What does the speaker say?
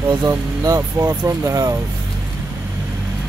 Because I'm not far from the house.